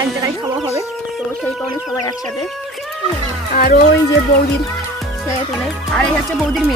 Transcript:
এক জায়গায় খাওয়া হবে, তো সেই কারণে সবাই একসাথে। আর ওই যে বৌদির ছেলে পেলে, আর এই হচ্ছে বৌদির মেয়ে।